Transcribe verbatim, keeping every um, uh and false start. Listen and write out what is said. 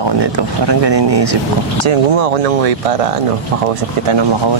Ako nito. Parang ganun iniisip ko. Kasi gumawa ako ng way para ano, makausap kita na makausap.